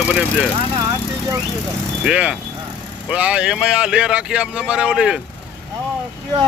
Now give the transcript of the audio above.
મને એમ છે. હે, પણ આ એમાં આ લે રાખી આમ તમારે ઓલી.